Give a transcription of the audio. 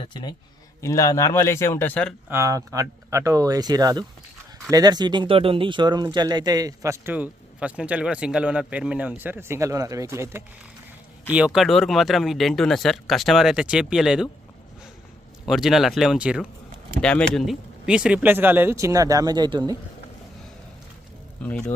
వచ్చినాయి. ఇలా normal AC ఉంటుంది sir, auto AC రాదు. లెదర్ సీటింగ్ తోటి ఉంది. షోరూమ్ నుంచి అయితే ఫస్ట్ ఫస్ట్ నుంచి కూడా సింగిల్ ఓనర్ పేరు మీదనే ఉంది sir. Single owner vehicle అయితే. ఈ ఒక్క డోర్కు మాత్రం ఈ డెంట్ ఉన్నది సార్. కస్టమర్ అయితే చేపియలేదు, ఒరిజినల్ అట్లే ఉంచిర్రు. డ్యామేజ్ ఉంది, పీస్ రిప్లేస్ కాలేదు, చిన్న డ్యామేజ్ అవుతుంది ఈ డోర్.